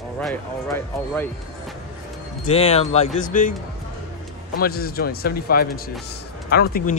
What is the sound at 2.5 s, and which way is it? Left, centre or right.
Speech, centre.